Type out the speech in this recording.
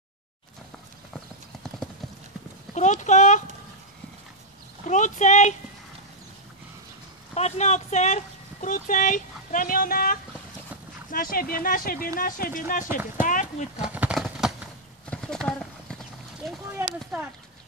Krótko. Krócej. Patrz na okser. Krócej. Ramiona. Na siebie, na siebie, na siebie, na siebie. Tak? Łydka. Super. Dziękuję, wystarczy.